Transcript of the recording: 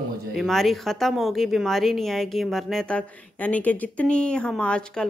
बीमारी ख़त्म होगी, बीमारी नहीं आएगी मरने तक। यानी कि जितनी हम आजकल।